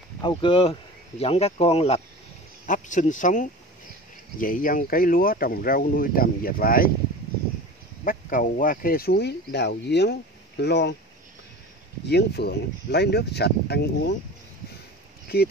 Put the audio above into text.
Âu Cơ dẫn các con lập ấp sinh sống, dạy dân cấy lúa, trồng rau, nuôi trầm và vải, bắt cầu qua khe suối, đào giếng lon, giếng phượng, lấy nước sạch ăn uống. Khi.